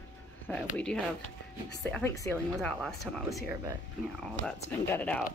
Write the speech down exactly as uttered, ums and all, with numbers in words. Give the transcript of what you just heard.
So we do have, I think ceiling was out last time I was here, but you know, all that's been gutted out.